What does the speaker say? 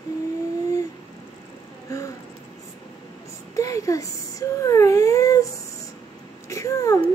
Stegosaurus! Come.